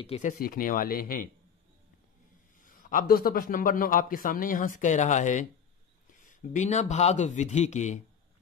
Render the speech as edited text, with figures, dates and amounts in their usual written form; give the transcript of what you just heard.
तरीके से सीखने वाले हैं। अब दोस्तों प्रश्न नंबर 9 आपके सामने यहां से कह रहा है, बिना भाग विधि के।